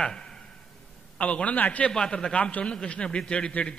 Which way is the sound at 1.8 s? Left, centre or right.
Centre.